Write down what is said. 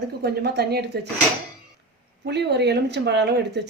அதுக்கு கொஞ்சமாக தண்ணி எடுத்து வச்சுருக்கேன். புளி ஒரு எலுமிச்சம்பழம் அளவு எடுத்து.